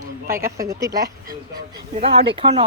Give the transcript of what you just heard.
ไฟกระสือติดแล้ว เดี๋ยวต้องเอาเด็กเข้านอน